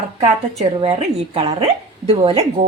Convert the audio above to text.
വറുക്കാത്ത ചെറുപയർ ഈ കളറ് ഇതുപോലെ.